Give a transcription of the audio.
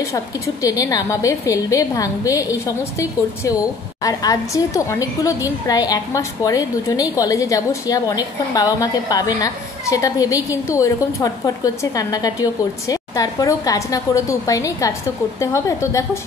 সব কিছু টেনে নামাবে, ফেলবে, ভাঙবে, এই সমস্তই করছে ও। আর আজ যেহেতু অনেকগুলো দিন, প্রায় এক মাস পরে দুজনেই কলেজে যাব, শিহাব অনেকক্ষণ বাবা মাকে পাবে না সেটা ভেবেই কিন্তু ওইরকম ছটফট করছে, কান্নাকাটিও করছে। তারপরেও কাজ না করে তো উপায় নেই, কাজ তো করতে হবে। তো দেখো।